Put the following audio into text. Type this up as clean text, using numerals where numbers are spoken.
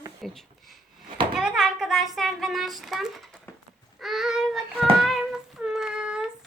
Üç. Evet arkadaşlar, ben açtım. Ay, bakar mısınız?